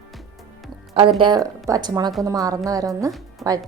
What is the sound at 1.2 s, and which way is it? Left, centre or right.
A woman's voice, centre.